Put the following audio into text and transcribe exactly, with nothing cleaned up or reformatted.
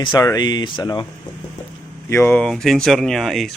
S R is ano, yung sensor niya is